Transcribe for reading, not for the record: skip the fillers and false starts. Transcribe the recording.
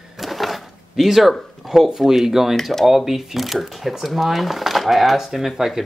These are hopefully going to all be future kits of mine. I asked him if I could